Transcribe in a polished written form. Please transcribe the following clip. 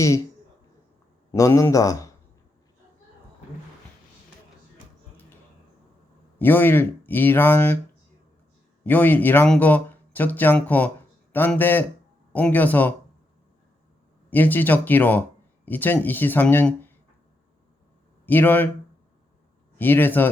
놓는다. 요일 일한 거 적지 않고 딴 데 옮겨서 일지 적기로 2023년 1월 2일에서.